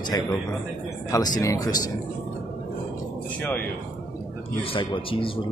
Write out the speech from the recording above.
Take over. Palestinian Christian. To show you. Looks like what Jesus would.